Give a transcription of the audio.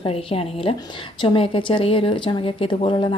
കഴിക്കുകയാണെങ്കിൽ ചുമയൊക്കെ, ചെറിയൊരു ചുമയ്ക്കൊക്കെ ഇതുപോലുള്ള